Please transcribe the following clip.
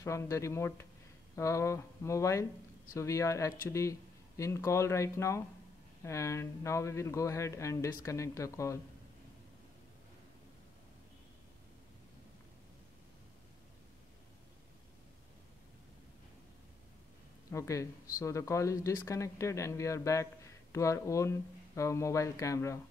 From the remote mobile. So we are actually in call right now, and now we will go ahead and disconnect the call. Okay, so the call is disconnected and we are back to our own mobile camera.